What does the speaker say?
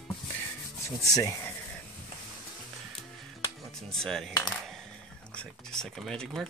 So let's see what's inside here. Looks like just like a magic marker.